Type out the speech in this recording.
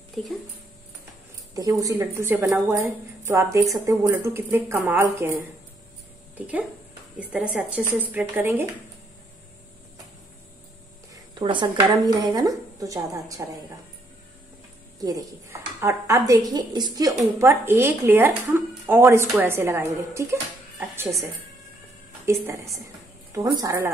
ठीक है, देखिए उसी लड्डू से बना हुआ है, तो आप देख सकते हो वो लड्डू कितने कमाल के हैं। ठीक है, इस तरह से अच्छे से स्प्रेड करेंगे। थोड़ा सा गर्म ही रहेगा ना तो ज्यादा अच्छा रहेगा। ये देखिए, और अब देखिए इसके ऊपर एक लेयर हम और इसको ऐसे लगाएंगे। ठीक है, अच्छे से इस तरह से, तो हम सारा लगा।